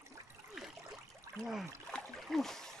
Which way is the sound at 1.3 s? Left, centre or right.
Right.